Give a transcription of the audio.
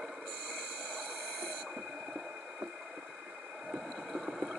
(no speech)